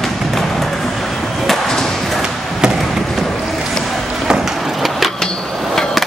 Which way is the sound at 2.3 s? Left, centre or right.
Centre.